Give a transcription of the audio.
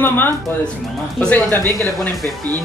Mamá o de su mamá. O sea, y también que le ponen pepino.